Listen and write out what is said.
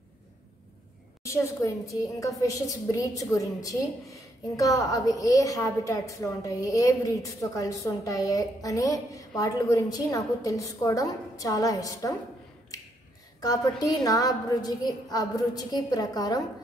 Fishes గురించి, ఇంకా fishes breeds గురించి, ఇంకా అవి ఏ హ్యాబిటాట్స్లో ఉంటాయి, ఏ బ్రీడ్స్తో కలిసి ఉంటాయి అనే వాటి గురించి నాకు తెలుసుకోవడం చాలా ఇష్టం. కాబట్టి నా అభిరుచికి ప్రకారం.